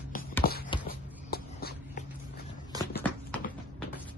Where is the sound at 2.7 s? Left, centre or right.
Centre.